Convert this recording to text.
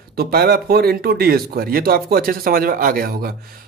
तो pi by 4 into d square, ये तो आपको अच्छे से समझ में आ गया होगा।